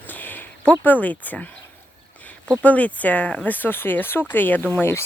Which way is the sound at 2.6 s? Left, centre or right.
Centre.